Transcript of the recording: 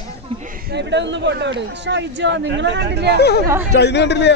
ഇവിടെ ഒന്ന് ഫോട്ടോ. ഷൈജോ, നിങ്ങളെ കണ്ടില്ല. ഷൈന് കണ്ടില്ലേ?